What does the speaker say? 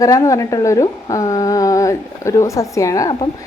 എന്ന് പറഞ്ഞിട്ടുള്ളൊരു സസ്യമാണ്. അപ്പം